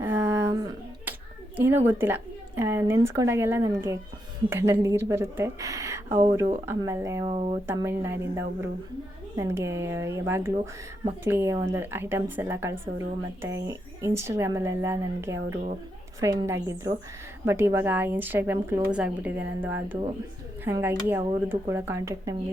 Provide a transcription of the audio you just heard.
ಏನೋ ಗೊತ್ತಿಲ್ಲ, ನೆನೆಸ್ಕೊಂಡಾಗೆಲ್ಲ ನನಗೆ ಕಣ್ಣಲ್ಲಿ ನೀರು ಬರುತ್ತೆ. ಅವರು ಆಮೇಲೆ ತಮಿಳ್ನಾಡಿಂದ ಒಬ್ಬರು ನನಗೆ ಯಾವಾಗಲೂ ಮಕ್ಕಳಿಗೆ ಒಂದು ಐಟಮ್ಸ್ ಎಲ್ಲ ಕಳಿಸೋರು, ಮತ್ತು ಇನ್ಸ್ಟಾಗ್ರಾಮಲ್ಲೆಲ್ಲ ನನಗೆ ಅವರು ಫ್ರೆಂಡ್ ಆಗಿದ್ದರು. ಬಟ್ ಇವಾಗ ಆ ಇನ್ಸ್ಟಾಗ್ರಾಮ್ ಕ್ಲೋಸ್ ಆಗಿಬಿಟ್ಟಿದೆ ನಂದು ಅದು. ಹಾಗಾಗಿ ಅವ್ರದ್ದು ಕೂಡ ಕಾಂಟ್ಯಾಕ್ಟ್ ನಮಗೆ.